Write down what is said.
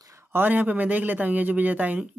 और यहाँ पे मैं देख लेता हूँ ये जो विजेता।